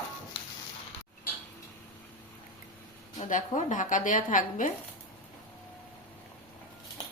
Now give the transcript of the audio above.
তো দেখো ঢাকা দেয়া থাকবে।